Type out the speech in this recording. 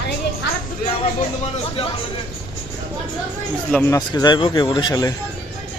বুঝলাম না আজকে যাইবো কে বরিশালে।